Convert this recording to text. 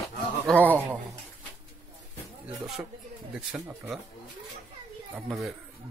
ও, এই যে দর্শক দেখছেন আপনারা, আপনাদের।